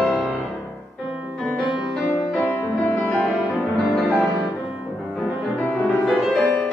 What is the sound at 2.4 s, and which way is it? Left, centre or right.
Music, left.